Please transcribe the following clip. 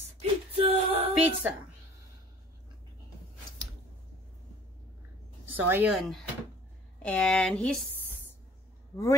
Pizza! Pizza. So, ayun. And he's